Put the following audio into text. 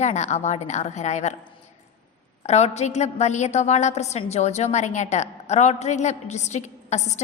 അവാർഡിന് അർഹരായവർ. Rotary club വലിയ Thovalai president Jojo Marangattu, rotary club district assistant.